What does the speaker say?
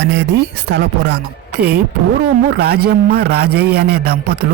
అనేది స్థల పురాణం. అయితే పూర్వము రాజమ్మ రాజయ్య అనే దంపతులు.